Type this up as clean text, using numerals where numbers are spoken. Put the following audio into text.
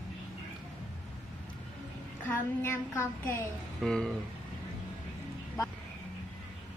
ខំញ៉ាំខំគេ។